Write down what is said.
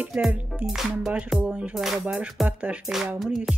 Dizinin başrol oyuncuları Barış Baktaş ve Yağmur Yüksel.